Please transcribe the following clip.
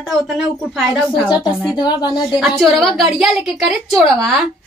उतने उ कुल फायदा सोचा त उठावता। सीधवा बना डेरा। आ चोरवा गड़िया लेके करे चोरवा।